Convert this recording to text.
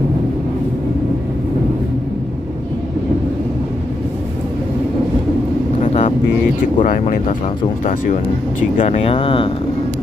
Kereta api Cikuray melintas langsung stasiun Ciganea.